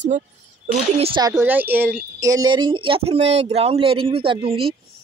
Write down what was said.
इसमें routing start हो जाए, एयर लेयरिंग या फिर मैं ग्राउंड लेयरिंग भी कर दूँगी।